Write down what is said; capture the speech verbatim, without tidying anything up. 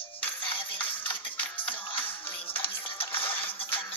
It's a heavy lift with the grip so humbling. Always let the brother in the family.